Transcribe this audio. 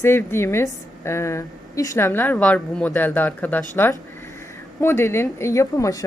Sevdiğimiz işlemler var bu modelde arkadaşlar. Modelin yapım aşaması.